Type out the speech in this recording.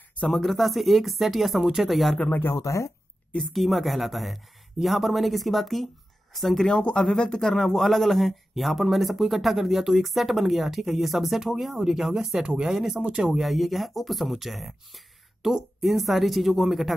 समग्रता से एक सेट या समुच्चय तैयार करना क्या होता है, स्कीमा कहलाता है। यहां पर मैंने किसकी बात की, संक्रियाओं को अभिव्यक्त करना, वो अलग अलग हैं। यहां पर मैंने सबको इकट्ठा कर दिया तो एक सेट बन गया, ठीक है, ये सबसेट हो गया और ये क्या हो गया, सेट हो गया, यानी समुच्चय हो गया। ये क्या है, उपसमुच्चय है। तो इन सारी चीजों को हम इकट्ठा।